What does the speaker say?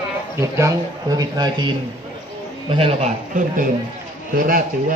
หยุดยั้งโควิด -19 ไม่ให้ระบาดเพิ่มเติมโคราชถือว่า